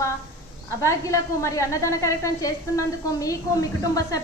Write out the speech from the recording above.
అభాగ్యులకు మరియు అన్నదాన కార్యక్రమం చేస్తున్నందుకు మీకు మీ కుటుంబ.